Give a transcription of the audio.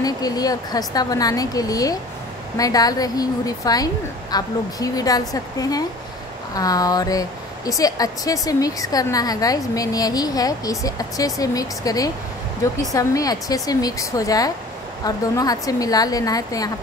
के लिए और खस्ता बनाने के लिए मैं डाल रही हूँ रिफाइन, आप लोग घी भी डाल सकते हैं। और इसे अच्छे से मिक्स करना है गाइज, मेन यही है कि इसे अच्छे से मिक्स करें जो कि सब में अच्छे से मिक्स हो जाए। और दोनों हाथ से मिला लेना है। तो यहाँ।